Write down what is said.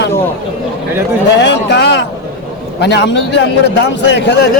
দেখেন কা, মানে আপনি যদি আমার দাম চাই 1000।